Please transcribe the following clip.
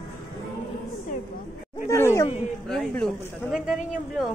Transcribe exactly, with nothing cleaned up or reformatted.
Maganda rin yung, Yung blue. Maganda rin yung blue.